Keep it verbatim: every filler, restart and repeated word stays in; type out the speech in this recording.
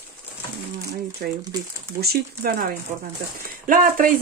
Aici e un pic bușit, dar n-are importanță. La treizeci.